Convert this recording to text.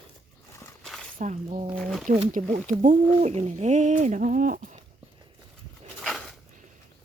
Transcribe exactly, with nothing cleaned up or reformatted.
สั่งโบจุมจะบุจะบุอยู่นี่เด้เนาะ.